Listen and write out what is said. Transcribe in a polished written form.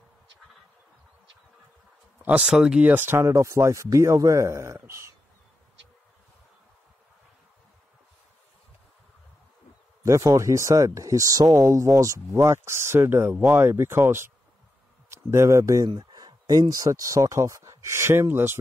Asalgia, standard of life, be aware. Therefore he said, his soul was vexed. Why? Because they were been in such sort of shameless.